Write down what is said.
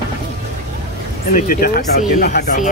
Xim dub xim xiav.